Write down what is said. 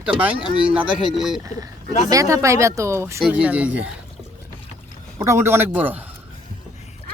একটা বাইং আমি না দেখাইলে ব্যথা পাইবা তো। এই যে, এই যে, এই যে, মোটামুটি অনেক বড়।